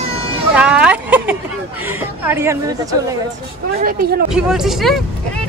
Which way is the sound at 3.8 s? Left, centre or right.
Right.